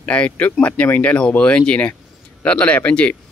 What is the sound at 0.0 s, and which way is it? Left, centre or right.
Speech, left.